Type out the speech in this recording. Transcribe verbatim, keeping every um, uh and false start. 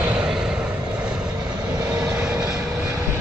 (no speech)